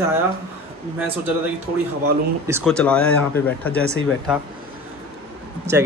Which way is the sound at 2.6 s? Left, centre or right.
Centre.